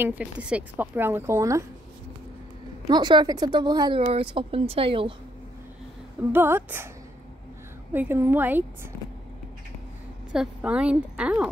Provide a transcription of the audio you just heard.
56 pop round the corner. Not sure if it's a double header or a top and tail, but we can wait to find out.